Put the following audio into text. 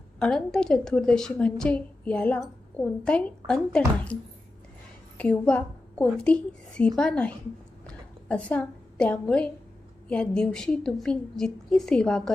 अनंत चतुर्दशी म्हणजे याला कोणताही अंत नाही किंवा कोणतीही सीमा नाही असा. त्यामुळे या दिवशी तुम्ही जितकी सेवा.